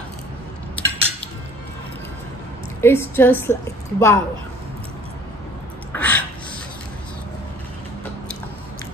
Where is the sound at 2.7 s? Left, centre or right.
Centre.